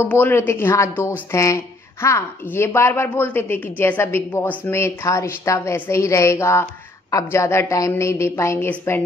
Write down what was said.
बोल रहे थे कि हाँ दोस्त हैं। हाँ, ये बार बार बोलते थे कि जैसा बिग बॉस में था रिश्ता वैसे ही रहेगा, अब ज़्यादा टाइम नहीं दे पाएंगे, स्पेंड।